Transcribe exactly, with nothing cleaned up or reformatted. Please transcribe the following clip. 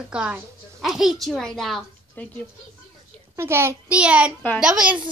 God. I hate you right now. Thank you. Okay, the end. Bye. Don't forget to